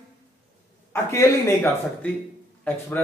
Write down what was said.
अकेली नहीं कर सकती एक्सप्रेस।